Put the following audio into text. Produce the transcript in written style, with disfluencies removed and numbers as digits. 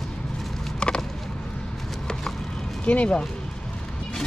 কি নিবা?